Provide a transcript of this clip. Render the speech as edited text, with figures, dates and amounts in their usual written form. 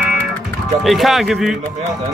He can't give you.